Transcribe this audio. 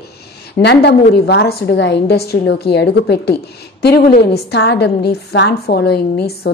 నందమూరి వారసుడుగా ఇండస్ట్రీలోకి అడుగుపెట్టి తిరుగులేని స్టార్డమ్ని, ఫ్యాన్ ఫాలోయింగ్ని.